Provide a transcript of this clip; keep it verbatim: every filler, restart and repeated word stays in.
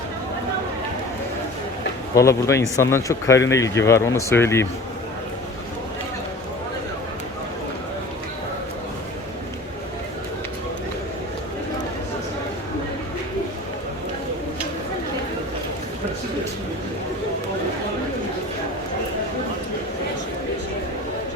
Valla burada insandan çok Karin'e ilgi var, onu söyleyeyim.